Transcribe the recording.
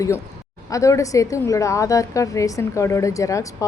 அதோடு சேர்த்து உங்களோட ஆதார் கார்டு, ரேஷன் கார்டோட ஜெராக்ஸ்,